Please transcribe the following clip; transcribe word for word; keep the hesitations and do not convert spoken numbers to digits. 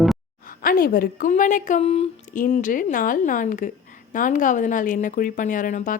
அனைவருக்கும் வணக்கம். இன்று நாள் நான்கு. நான்காவது நாள் என்ன குழிப்பணியாரம் பார்க்க.